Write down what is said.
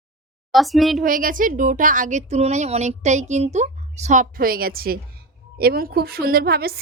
10 minute হয়ে গেছে, ডোটা আগের তুলনায় অনেকটাই কিন্তু সফট হয়ে গেছে এবং খুব সুন্দরভাবে।